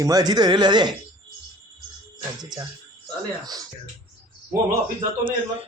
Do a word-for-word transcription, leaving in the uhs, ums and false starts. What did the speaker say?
એમાં હજી તો રેલે છે. ચાલે. હું હમણાં ઓફિસ જતો નહીં એટલે.